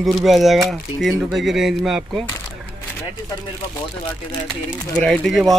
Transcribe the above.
दूर भी आ जाएगा 3 रुपये की रेंज में आपको। वैरायटी सर मेरे पास बहुत है, बाकी ऐसे इयरिंग्स वगैरह मिल जाएंगे। वैरायटी के बाद।